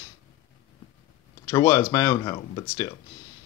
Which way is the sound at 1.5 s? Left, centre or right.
Centre.